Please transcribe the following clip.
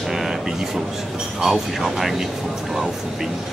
beeinflussen. Der Verkauf ist abhängig vom Verlauf des Winters.